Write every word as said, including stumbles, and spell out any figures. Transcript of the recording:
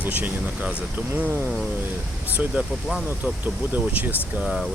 Злочинні накази. Тому е, все йде по плану, тобто буде очистка.